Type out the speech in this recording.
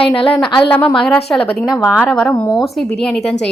அதனால அது இல்லாமல் மகாராஷ்டிராவில் பார்த்தீங்கன்னா வார வாரம் மோஸ்ட்லி பிரியாணி தான்.